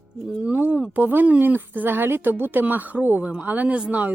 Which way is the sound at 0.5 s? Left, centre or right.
Right.